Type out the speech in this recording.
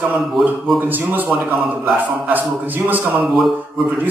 Come on board, more consumers want to come on the platform. As more consumers come on board, more producers.